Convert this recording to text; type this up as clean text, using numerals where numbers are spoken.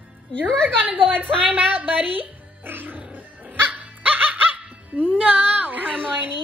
You are gonna go in timeout, buddy. No, Hermione.